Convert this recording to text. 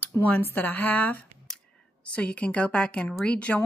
ones that I have. So you can go back and rejoin.